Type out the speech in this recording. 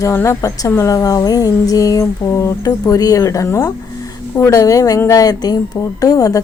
பச்சை மிளகாவையும் இஞ்சியையும் போட்டு பொரிய விடணும். கூடவே வெங்காயத்தையும் போட்டு.